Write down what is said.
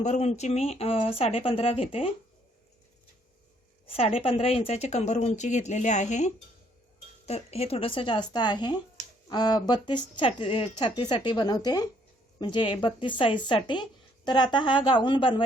कंबर उंची मी 15.5 घेते. 15.5 इंचाची कंबर उंची घेतलेली आहे. तर हे थोडंसं जास्त आहे. 32 छातीसाठी बनवते, म्हणजे 32 साईजसाठी. तर आता हा गाऊन बनवायचा.